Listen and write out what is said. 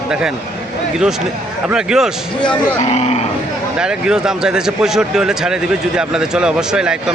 দেখেন গিরস, আপনার গিরস ডাইরেক্ট গিরস দাম চাইতেছে 65 হলে ছাড়ে দিবে। যদি আপনাদের চলে অবশ্যই লাইক।